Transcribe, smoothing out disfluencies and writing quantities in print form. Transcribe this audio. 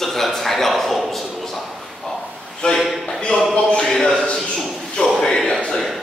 这个材料的厚度是多少。好，所以利用光学的技术就可以量测。